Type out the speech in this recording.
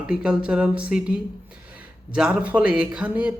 Multicultural city, যার ফলে এখানে।